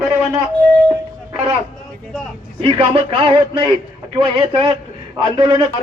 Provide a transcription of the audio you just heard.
ही कामं का होत नाहीत किंवा हे सगळं आंदोलन.